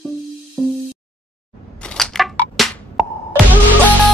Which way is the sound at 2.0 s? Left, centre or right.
Centre.